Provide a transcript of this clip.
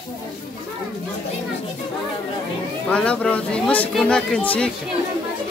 Palabra rimasha kunakanchik.